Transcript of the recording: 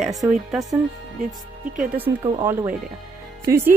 So it doesn't, the sticker doesn't go all the way there. So you see,